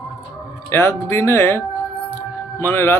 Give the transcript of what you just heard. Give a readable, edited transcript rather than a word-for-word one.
একদিনে মানে।